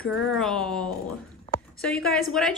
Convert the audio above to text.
Girl. So you guys, what I